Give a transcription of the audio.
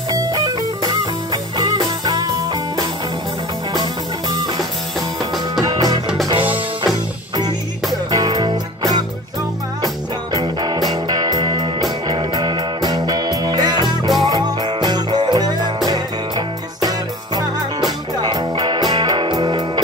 I was talking to the preacher, said God was on my side. Then I run into the headman. He said it's time to die.